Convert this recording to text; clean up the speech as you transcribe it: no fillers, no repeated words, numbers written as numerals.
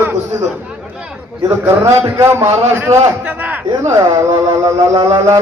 ಕುಸ್ತಿದು. ಇದು ಕರ್ನಾಟಕ, ಮಹಾರಾಷ್ಟ್ರ ಏನು.